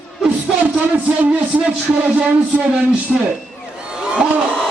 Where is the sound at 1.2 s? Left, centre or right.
Right.